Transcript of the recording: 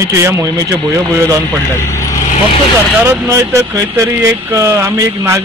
ह्या मोहिमेच्यो भुयो भुयो जावन पडल्यात. फक्त सरकारच न्हय तर खंय तरी एक आमी एक नागरीक.